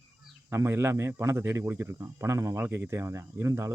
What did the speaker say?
நம்ம எல்லாமே பணத்தை தேடி ஓடிக்கிட்டு இருக்கோம். பணம் நம்ம வாழ்க்கைக்கு தேவை தான். இருந்தாலும்.